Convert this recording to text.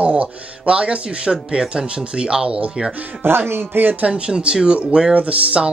Well, I guess you should pay attention to the owl here, but I mean pay attention to where the sound